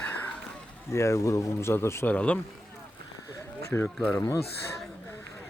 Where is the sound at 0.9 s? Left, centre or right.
Left.